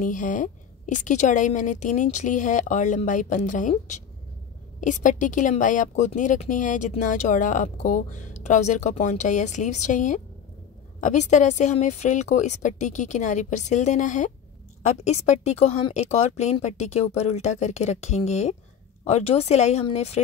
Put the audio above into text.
है। इसकी चौड़ाई मैंने 3 इंच ली है और लंबाई 15 इंच। इस पट्टी की लंबाई आपको उतनी रखनी है जितना चौड़ा आपको ट्राउज़र का पौंचा या स्लीव्स चाहिए। अब इस तरह से हमें फ्रिल को इस पट्टी की किनारे पर सिल देना है। अब इस पट्टी को हम एक और प्लेन पट्टी के ऊपर उल्टा करके रखेंगे और जो सिलाई हमने फ्रिल